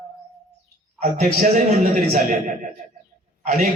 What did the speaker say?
अध्यक्षा जरी म्हणलं तरी चालेल. अनेक.